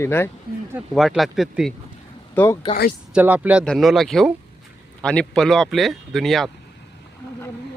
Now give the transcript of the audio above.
नाही वाट लागते ती. तो गाईस, चला आपल्या धन्नोला घेऊ आणि पलो आपले दुनियात.